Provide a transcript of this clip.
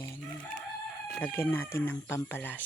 Lagyan natin ng pampalasa.